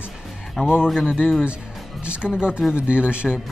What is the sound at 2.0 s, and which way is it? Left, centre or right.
Speech, right.